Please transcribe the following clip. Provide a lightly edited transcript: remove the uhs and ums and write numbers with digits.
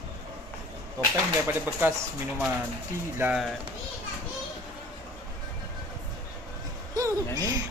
Topeng daripada bekas minuman Tealight. Yang ni.